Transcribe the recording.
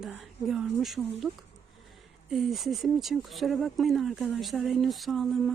Da görmüş olduk. Sesim için kusura bakmayın arkadaşlar. Henüz sağlığıma